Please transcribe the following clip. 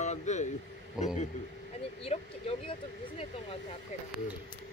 나간데. 아니, 이렇게 여기가 좀 느슨했던 것 같아, 앞에가. 응.